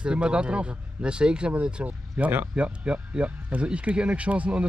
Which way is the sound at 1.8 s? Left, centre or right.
Right.